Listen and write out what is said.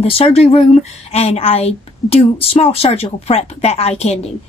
The surgery room, and I do small surgical prep that I can do.